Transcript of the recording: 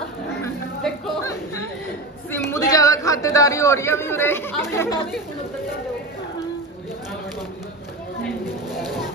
देखो। सिमू की ज्यादा खातिरदारी हो रही है अभी उरे।